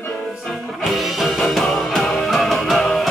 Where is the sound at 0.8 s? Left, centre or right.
Centre.